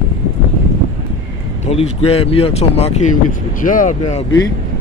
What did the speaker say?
Police grabbed me up, told me I can't even get to the job now, B.